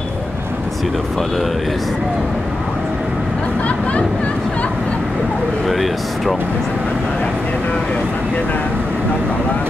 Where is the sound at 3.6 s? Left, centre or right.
Left.